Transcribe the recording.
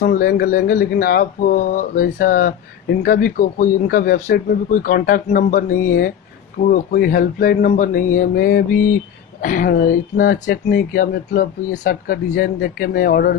लेंगे लेंगे, लेकिन आप वैसा इनका भी कोई इनका वेबसाइट में भी कोई कांटेक्ट नंबर नहीं है, कोई हेल्पलाइन नंबर नहीं है। मैं भी इतना चेक नहीं किया, मतलब ये शर्ट का डिज़ाइन देख के मैं ऑर्डर।